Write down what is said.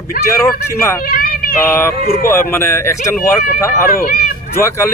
বিটিআৰৰ সীমা পূৰ্ব মানে এক্সটেণ্ড হোৱাৰ কথা আৰু যোৱাকালি।